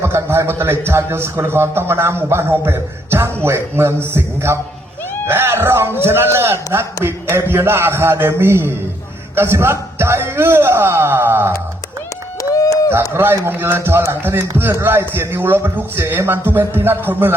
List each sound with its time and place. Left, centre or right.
0.0 s a man's voice: right
12.4 s a sound: left
12.9 s a man's voice: right